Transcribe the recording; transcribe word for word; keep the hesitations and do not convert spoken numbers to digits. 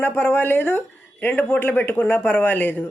పర్వాలేదు, రెండు పూటలు పెట్టుకున్నా పర్వాలేదు.